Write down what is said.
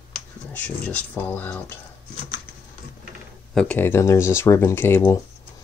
That should just fall out. Okay, then there's this ribbon cable.